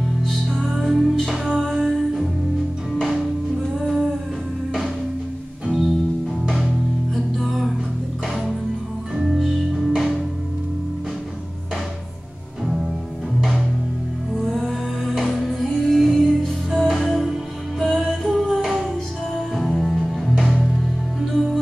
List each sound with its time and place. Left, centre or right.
0.7 s music: centre
3.8 s music: centre
6.4 s music: centre
9.3 s music: centre
14.4 s music: centre
16.1 s music: centre